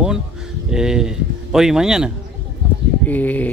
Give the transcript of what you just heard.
Hoy y mañana.